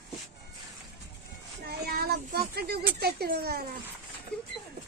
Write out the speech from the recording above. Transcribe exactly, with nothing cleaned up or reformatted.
బొక్క చూపించచ్చు.